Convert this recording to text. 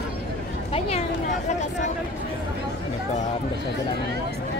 Banyak. Ini kan biasa jalan.